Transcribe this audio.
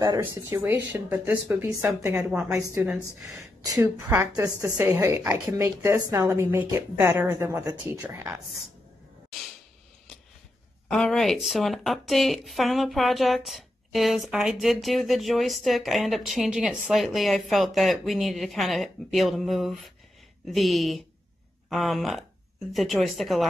Better situation, but this would be something I'd want my students to practice to say, hey, I can make this, now let me make it better than what the teacher has. All right, so an update final project is I did do the joystick. I ended up changing it slightly. I felt that we needed to kind of be able to move the joystick a lot.